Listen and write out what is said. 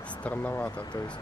Странновато, то есть.